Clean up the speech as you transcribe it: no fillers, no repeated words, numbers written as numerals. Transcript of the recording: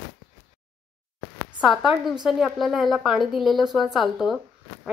7-8 दिवसांनी आपल्याला ह्याला पाणी दिलेलं सुद्धा चालतं.